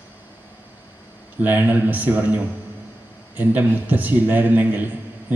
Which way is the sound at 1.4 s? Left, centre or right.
Right.